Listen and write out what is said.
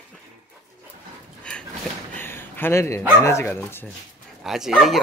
하늘이는 에너지가 넘쳐요. 아직 애기.